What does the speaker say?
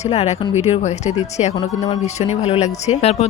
আর এখন ভিডিওর ভয়েসটা দিচ্ছি, এখনও কিন্তু আমার ভীষণই ভালো লাগছে। তারপর।